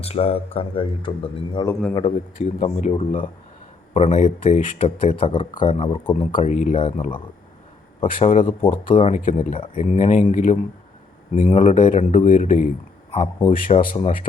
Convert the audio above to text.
മനസ്സിലാക്കാൻ കഴിഞ്ഞിട്ടുണ്ട്, നിങ്ങളും നിങ്ങളുടെ വ്യക്തിയും തമ്മിലുള്ള പ്രണയത്തെ, ഇഷ്ടത്തെ തകർക്കാൻ അവർക്കൊന്നും കഴിയില്ല എന്നുള്ളത്. പക്ഷെ അവരത് പുറത്ത് കാണിക്കുന്നില്ല. എങ്ങനെയെങ്കിലും നിങ്ങളുടെ രണ്ടുപേരുടെയും ആത്മവിശ്വാസം.